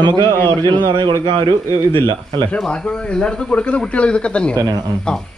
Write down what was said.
നമുക്ക് ഒറിജിനൽ എന്ന് പറഞ്ഞ് കൊടുക്കാൻ ഒരു ഇതില്ല അല്ലേ? പക്ഷേ ബാക്കിയുള്ള എല്ലായിടത്തും കൊടുക്കുന്ന കുട്ടികൾ ഇതൊക്കെ തന്നെയാണ്. തന്നെയാണ്.